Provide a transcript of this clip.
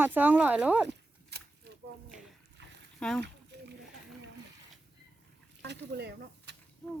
อด200โลด เอา อันคือบ่แล้วเนาะ.